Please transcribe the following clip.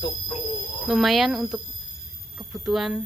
Lumayan untuk kebutuhan.